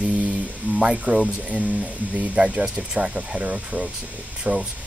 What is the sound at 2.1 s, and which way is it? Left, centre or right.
Speech, right.